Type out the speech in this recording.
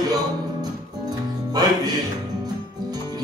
Поверь.